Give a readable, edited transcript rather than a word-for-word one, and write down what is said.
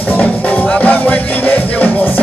A pa mwen ki mété'w konsa.